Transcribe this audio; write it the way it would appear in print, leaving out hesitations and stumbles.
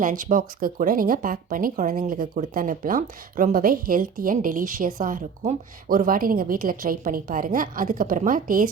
Lunch பாக்ஸ்க்கு கூட நீங்கள் back பண்ணி குழந்தைங்களுக்கு கொடுத்து அனுப்பலாம். ரொம்பவே ஹெல்த்தி அண்ட் டெலிஷியஸாக இருக்கும். ஒரு வாட்டி நீங்கள் வீட்டில் ட்ரை பண்ணி பாருங்கள். அதுக்கப்புறமா டேஸ்ட்.